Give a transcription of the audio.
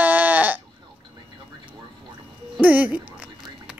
Help to make coverage more affordable.